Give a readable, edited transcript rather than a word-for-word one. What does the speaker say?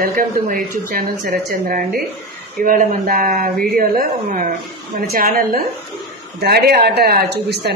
Welcome to my YouTube channel Sarath Chandra అండి. ఇవాళ మన వీడియోలో మన ఛానల్లో దాడి ఆట చూపిస్తాను.